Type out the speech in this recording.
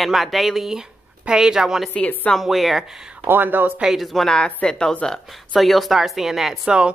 And my daily page, I want to see it somewhere on those pages when I set those up. So you'll start seeing that. So.